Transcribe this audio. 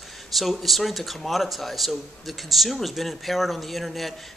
So it's starting to commoditize. So the consumer's been empowered on the internet.